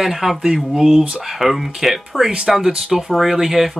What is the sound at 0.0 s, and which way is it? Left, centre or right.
Speech, centre.